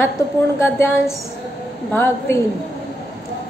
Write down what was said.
महत्वपूर्ण गद्यांश भाग 3।